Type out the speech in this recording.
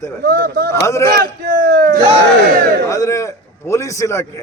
ಆದರೆ ಪೊಲೀಸ್ ಇಲಾಖೆ.